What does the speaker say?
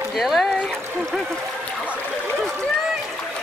Dělej.